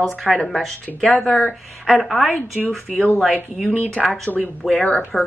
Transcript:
Kind of meshed together, and I do feel like you need to actually wear a